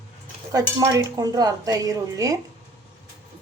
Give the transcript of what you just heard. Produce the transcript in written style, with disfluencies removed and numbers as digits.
Cut ಮಾಡಿ ಇಟ್ಕೊಂಡ್ರು ಅರ್ಧ ಈರುಳ್ಳಿ.